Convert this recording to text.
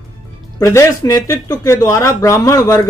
प्रदेश नेतृत्व के द्वारा ब्राह्मण वर्ग।